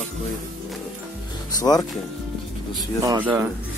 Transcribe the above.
Такой сварки. Туда сверху. А, да.